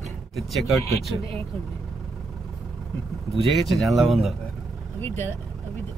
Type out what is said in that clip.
তো check out করছে, বুঝে গেছে জানলা বন্ধ। अभी।